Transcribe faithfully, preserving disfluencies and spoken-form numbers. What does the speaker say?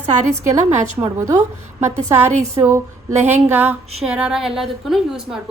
ಸ್ಯಾರೀಸ್ಗೆಲ್ಲ match ಮಾಡ್ಬೋದು. ಮತ್ತು ಸ್ಯಾರೀಸು, ಲೆಹೆಂಗಾ, ಶರಾರ ಎಲ್ಲದಕ್ಕೂ ಯೂಸ್ ಮಾಡ್ಬೋದು.